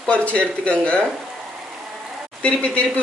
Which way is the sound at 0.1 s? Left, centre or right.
Left.